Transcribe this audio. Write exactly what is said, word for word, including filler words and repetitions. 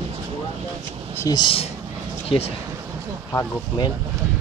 She's she's hagok, man.